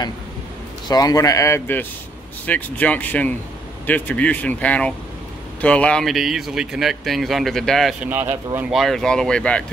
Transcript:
So I'm going to add this 6-junction distribution panel to allow me to easily connect things under the dash and not have to run wires all the way back to